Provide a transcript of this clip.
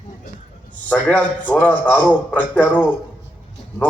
सगळ्यात जोरात आरोप प्रत्यारोप.